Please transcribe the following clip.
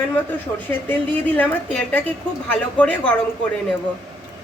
মতো সর্ষের তেল দিয়ে দিলাম আর তেলটাকে খুব ভালো করে গরম করে নেব।